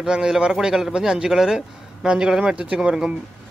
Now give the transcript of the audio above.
இதில் வரக்கூடிய கலர் பார்த்தீங்கன்னா 5 கலரு. நான் 5 கலருமே எடுத்து வச்சுக்க பாருங்க.